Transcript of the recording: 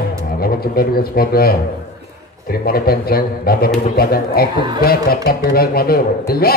Lawan dari Esportnya terima oleh Penceng dan dari belakang Ovinda dapat diraih kembali.